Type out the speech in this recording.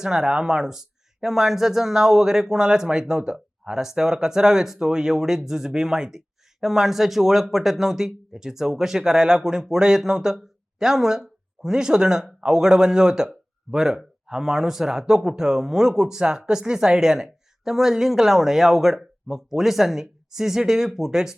असणारा माणूस. या माणसाचं नाव वगैरे कुणालाच माहीत नव्हतं. हा रस्त्यावर कचरा वेचतो एवढीच जुजबी माहिती. या माणसाची ओळख पटत नव्हती, त्याची चौकशी करायला कोणी पुढे येत नव्हतं. त्यामुळं खुनी शोधणं अवघड बनलं होतं. बरं, हा माणूस राहतो कुठं, मूळ कुठचा, कसलीच आयडिया नाही. त्यामुळे लिंक लावणं हे अवघड. मग पोलिसांनी CCTV footage.